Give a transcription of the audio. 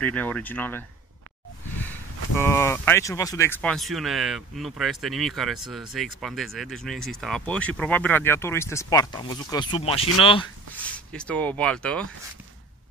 Originale. Aici în vasul de expansiune nu prea este nimic care să se expandeze, deci nu există apă și probabil radiatorul este spart. Am văzut că sub mașină este o baltă.